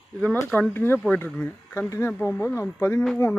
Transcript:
இதே மாதிரி கண்டினியூவாக போயிட்டுருக்குங்க. கண்டினியூவாக போகும்போது நம்ம 13.